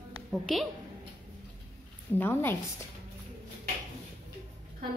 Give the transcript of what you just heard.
Okay, now next.